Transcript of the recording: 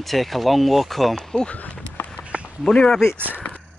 Take a long walk home. Ooh, bunny rabbits.